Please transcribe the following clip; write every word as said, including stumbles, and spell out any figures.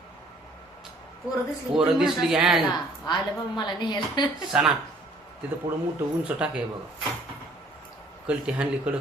पोरं दिसली की तुम्ही पोरं दिसली की म्हणत अँग. असाल, आलं बाबा मला न्यायला. सणा तिथं पुढं मोठं उंच टाके आहे बघा, कलटी हाणली कडक.